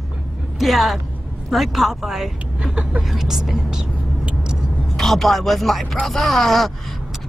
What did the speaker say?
Yeah, like Popeye. Who ate spinach. Popeye was my brother.